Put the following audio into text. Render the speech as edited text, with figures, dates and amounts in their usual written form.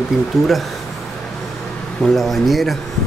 Pintura con la bañera.